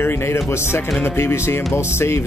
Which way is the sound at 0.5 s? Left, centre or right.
Left.